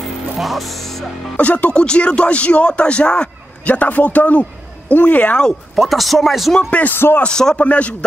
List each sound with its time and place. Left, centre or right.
0.4 s speech: centre
1.3 s speech: left
5.8 s speech: centre
6.9 s speech: left
7.2 s speech: centre
7.5 s speech: left